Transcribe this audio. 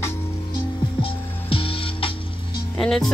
And it's